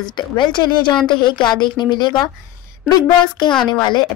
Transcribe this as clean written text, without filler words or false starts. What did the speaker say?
Well, चलिए जानते हैं क्या देखने मिलेगा बिग बॉस के आने वाले।